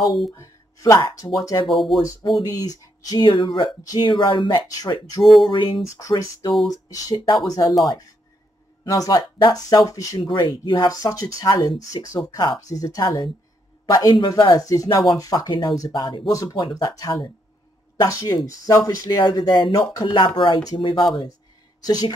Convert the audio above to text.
Whole flat, whatever, was all these geometric drawings, crystals, shit. That was her life. And I was like, that's selfish and greed. You have such a talent. Six of Cups is a talent, but in reverse is no one fucking knows about it. What's the point of that talent? That's you selfishly over there, not collaborating with others. So she